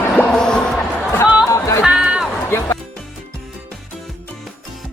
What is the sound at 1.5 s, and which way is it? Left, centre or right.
Music, left.